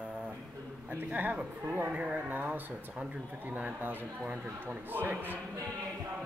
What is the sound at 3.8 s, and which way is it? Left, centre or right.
Speech, right.